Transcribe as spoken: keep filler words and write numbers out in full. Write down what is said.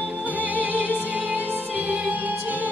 Praises sing to.